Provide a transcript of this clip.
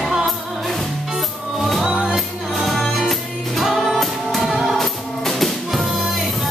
Heart, so why not take all my